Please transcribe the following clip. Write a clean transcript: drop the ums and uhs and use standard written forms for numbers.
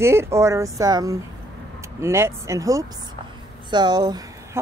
Did order some nets and hoops, so.